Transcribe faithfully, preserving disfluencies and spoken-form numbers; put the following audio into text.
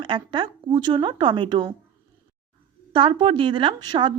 একটা কুচনো টমেটো। তারপর দিয়ে দিলাম স্বাদ।